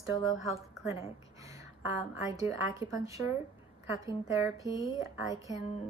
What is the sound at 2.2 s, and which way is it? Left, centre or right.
A woman's voice, centre.